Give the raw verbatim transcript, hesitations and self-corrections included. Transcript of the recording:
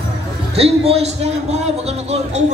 Team boys stand by. We're gonna go over.